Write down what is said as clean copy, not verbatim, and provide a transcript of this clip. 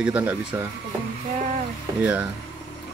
Kita nggak bisa. Ke bengkel. Iya.